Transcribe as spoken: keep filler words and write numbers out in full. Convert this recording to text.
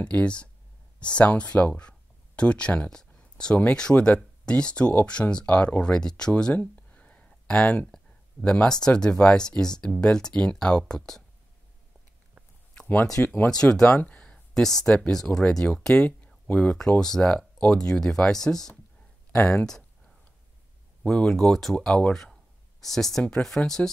Is Soundflower, two channels. So make sure that these two options are already chosen and the master device is built-in output. Once you, once you're done, this step is already okay. We will close the audio devices and we will go to our system preferences.